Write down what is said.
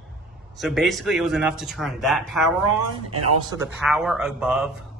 So basically it was enough to turn that power on and also the power above.